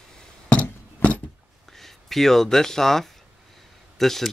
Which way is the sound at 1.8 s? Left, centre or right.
Centre.